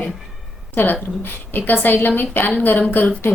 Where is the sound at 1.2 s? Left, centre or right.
Left.